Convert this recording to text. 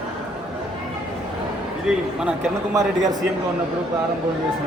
ఇది మన కిరణ్ కుమార్ రెడ్డి గారు సీఎంగా ఉన్నప్పుడు ప్రారంభం చేసిన.